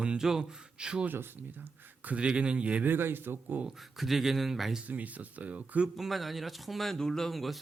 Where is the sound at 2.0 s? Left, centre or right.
Right.